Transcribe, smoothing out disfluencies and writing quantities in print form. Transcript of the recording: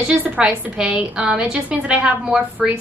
It's just the price to pay. It just means that I have more free